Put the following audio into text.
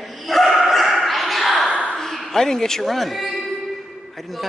I didn't get your run. I didn't.